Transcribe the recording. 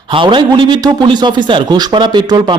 হাওড়ায় গুলিবিদ্ধ police officer Ghoshpara petrol pump.